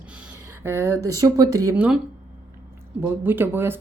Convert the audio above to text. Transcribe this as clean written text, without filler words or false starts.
Що потрібно? Бо будь обов'язково.